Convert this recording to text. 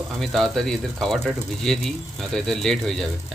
আমি তাড়াতাড়ি এদের খাবারটা একটু ভিজিয়ে দিই, নয়তো এদের লেট হয়ে যাবে।